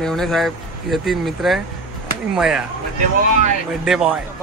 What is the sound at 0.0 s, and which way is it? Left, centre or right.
A man's voice, centre.